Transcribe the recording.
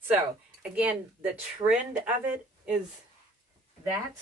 So again, the trend of it is that.